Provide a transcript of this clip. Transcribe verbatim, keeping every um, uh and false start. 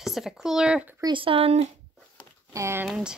Pacific Cooler Capri Sun, and